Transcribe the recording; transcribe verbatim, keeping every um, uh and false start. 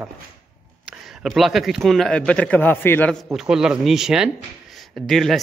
البلاكه كي تكون بتركبها في الأرض وتكون الأرض نيشان دير لها.